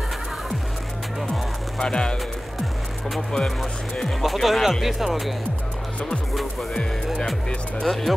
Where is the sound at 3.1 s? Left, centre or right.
Centre.